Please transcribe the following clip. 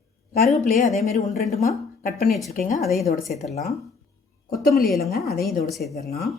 கருவேப்பிலையை அதேமாதிரி ஒன்று ரெண்டுமா கட் பண்ணி வச்சுருக்கேங்க, அதையும் இதோட சேர்த்துடலாம். கொத்தமல்லி இலைங்க, அதையும் இதோட சேர்த்துடலாம்.